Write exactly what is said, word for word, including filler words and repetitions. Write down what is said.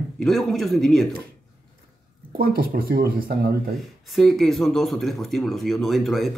Y lo digo con mucho sentimiento. ¿Cuántos prostíbulos están ahorita ahí? Sé que son dos o tres prostíbulos, yo no entro ahí.